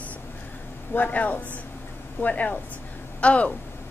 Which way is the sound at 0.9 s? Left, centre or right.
Left.